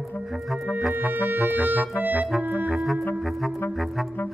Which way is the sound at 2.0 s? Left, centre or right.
Right.